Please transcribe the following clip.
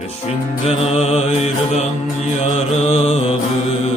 Eşinden ayrılan yaralı.